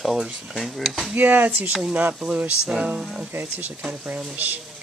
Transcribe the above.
Colors the pancreas? Yeah, it's usually not bluish though. Okay, it's usually kind of brownish.